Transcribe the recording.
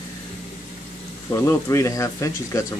For a little 3.5 inch, he's got some